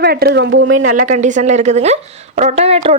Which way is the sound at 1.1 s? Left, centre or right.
Right.